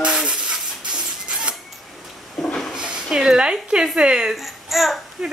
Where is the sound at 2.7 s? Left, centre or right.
Centre.